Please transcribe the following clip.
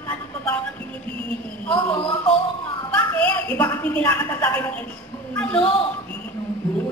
Ng babae ng binibini. Oo nga. Bakit? Iba kasi kinakanta sa akin ng ex ko. Ano? Binubuo.